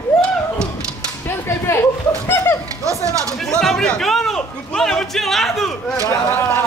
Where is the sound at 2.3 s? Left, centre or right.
Left.